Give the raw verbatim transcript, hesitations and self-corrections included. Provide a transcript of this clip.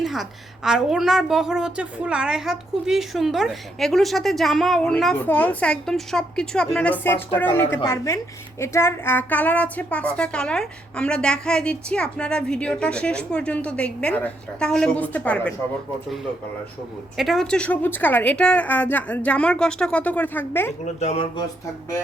হাত। আর ওড়নার বহর হচ্ছে ফুল আড়াই হাত, খুবই সুন্দর। দেখেন। এগুলোর সাথে জামা, ওড়না, gorgeous। False একদম সবকিছু আপনারা সেট এগুলোর পাঁচটা colour করেও নিতে হয়। পারবেন। এটার কালার আছে পাঁচটা পাঁচটা। কালার, আমরা দেখায় দিচ্ছি, আপনারা ভিডিওটা শেষ দেখেন। পর্যন্ত দেখবেন, আর একটা সবুজ তাহলে বুঝতে পারবেন। colour, সবার পছন্দ কালার সবুজ। এটা হচ্ছে সবুজ কালার। এটা আহ, জা- জামার গজটা কত করে থাকবে? এগুলো জামার গজ থাকবে।